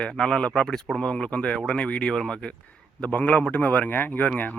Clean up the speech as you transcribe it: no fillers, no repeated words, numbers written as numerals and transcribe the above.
நல்ல நல்ல ப்ராப்பர்ட்டிஸ் போடும்போது உங்களுக்கு வந்து உடனே வீடியோ வருமாக்கு. இந்த பங்களா மட்டுமே பாருங்க, இங்கே பாருங்க.